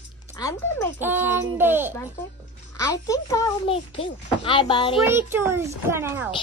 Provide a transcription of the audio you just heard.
I'm gonna make a candy dispenser. I think I'll make two. Hi, buddy. Rachel is gonna help.